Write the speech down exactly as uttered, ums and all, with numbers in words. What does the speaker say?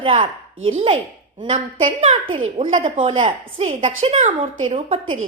இல்லை, நம் தென்னாட்டில் உள்ளது போல ஸ்ரீ தட்சிணாமூர்த்தி ரூபத்தில்.